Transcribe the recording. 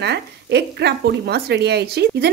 Egg graph பொடி mass ready ஆயிடுச்சு. இதை.